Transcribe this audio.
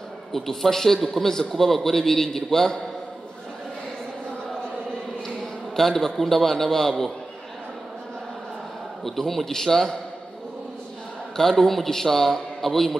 Udufashe dukomeze kuba abagore biringirwa kandi bakunda abana babo. Uduhe umugisha kandi uhe umugisha ab'uyu.